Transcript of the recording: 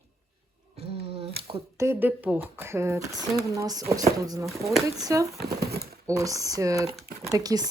Коте де Порк. Це в нас ось тут знаходиться. Ось такі.